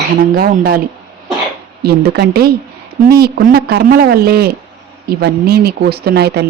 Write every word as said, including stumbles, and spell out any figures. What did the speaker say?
సహనంగా ఉండాలి. ఎందుకంటే నీకున్న కర్మల వల్లే ఇవన్నీ నీకు వస్తున్నాయి తల్లి.